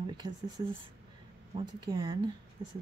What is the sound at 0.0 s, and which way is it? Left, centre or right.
Speech, centre.